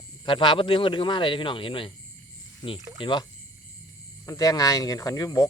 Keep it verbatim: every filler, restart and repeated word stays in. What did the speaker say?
ขัดผาบ่ตึงก็ดึงออกมาเลยเด้อพี่น้องเห็นไหม นี่เห็นบ่ มันแต่งง่ายเห็นขันอยู่บก